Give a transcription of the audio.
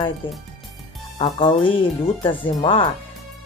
А коли люта зима.